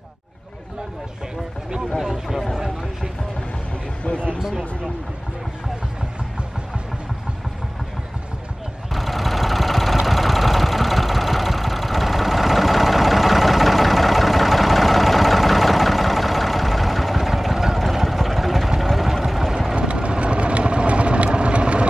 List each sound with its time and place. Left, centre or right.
2.0 s speech: centre
2.5 s speech: centre
4.4 s speech: centre
8.9 s vehicle: centre
19.7 s vehicle: right